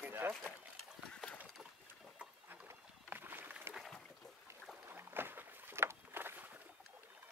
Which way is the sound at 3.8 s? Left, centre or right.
Centre.